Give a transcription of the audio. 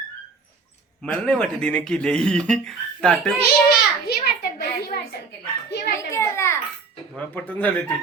मला नाही वाटत हिने केले ही ताट. ही वाटत बाई, ही वाटत, ही वाटत. मला पटन झाले तू.